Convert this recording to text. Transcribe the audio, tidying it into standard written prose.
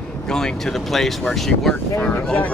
Going to the place where she worked for over